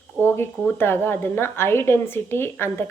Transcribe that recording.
ಹೋಗಿ ಕೂತಾಗ ಅದನ್ನು ಹೈ ಡೆನ್ಸಿಟಿ ಅಂತ.